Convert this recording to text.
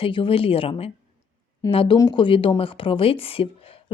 Ювелірами. На думку відомих провидців,